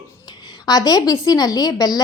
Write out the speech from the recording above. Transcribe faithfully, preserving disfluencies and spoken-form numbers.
ಅದೇ ಬಿಸಿನಲ್ಲಿ ಬೆಲ್ಲ.